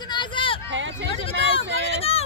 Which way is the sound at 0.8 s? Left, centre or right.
Right.